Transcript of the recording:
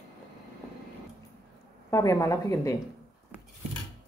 बाबाया माला फैगोन दे?